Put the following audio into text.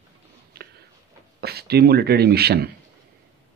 Stimulated emission.